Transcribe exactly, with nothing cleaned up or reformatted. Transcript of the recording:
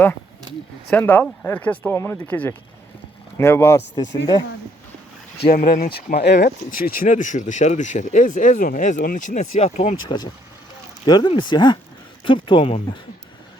Sen de al. Herkes tohumunu dikecek. Nevbahar sitesinde. Cemre'nin çıkma. Evet, iç- içine düşür, dışarı düşer. Ez, ez onu, ez. Onun içinden siyah tohum çıkacak. Gördün mü siyah? Heh. Turp tohum onlar.